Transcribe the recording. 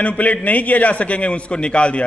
Manipulate नहीं किए जा सकेंगे, उसको निकाल दिया।